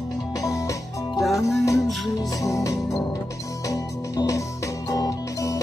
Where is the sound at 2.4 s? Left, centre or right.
Left.